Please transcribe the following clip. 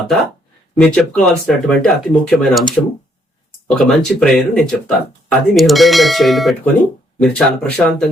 మీరు చెప్పుకోవాల్సినటువంటి అతి ముఖ్యమైన అంశం ఒక మంచి ప్రేయర్ నేను చెప్తాను. అది మీ హృదయం మీద చేతులు పెట్టుకొని మీరు చాలా ప్రశాంతంగా.